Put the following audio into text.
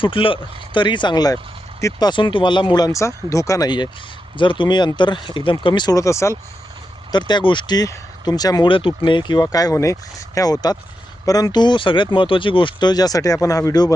सुटलं तरीही चांगलं आहे, तिथपासून तुम्हाला मुळांचा धोका नाही आहे. जर तुम्ही अंतर एकदम कमी सोडत असाल तर त्या गोष्टी तुमच्या मुळे तुटणे किंवा काय होणे ह्या होतात. परंतु सगळ्यात महत्त्वाची गोष्ट ज्यासाठी आपण हा व्हिडिओ.